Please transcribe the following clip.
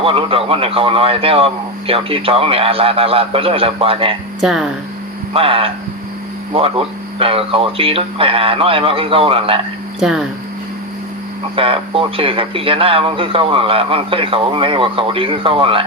ว่ารู้ดอกมันเขาน้อย แต่ว่าเที่ยวที่สองเนี่ยอาลาดอาลาดไปเลยละบาดเนี่ย จ้า มาบ่หลุด เขาสี่น้อยห้าน้อยมาคือเก่านั่นแหละ จ้า มันก็ผู้ซื้อกับพิจารณามันคือเก่านั่นแหละ มันเคยเข้าไหนว่าเข้าดีคือเก่านั่นแหละ